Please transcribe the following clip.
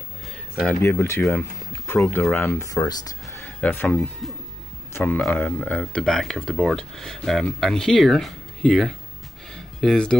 I'll be able to probe the RAM first from the back of the board. And here is the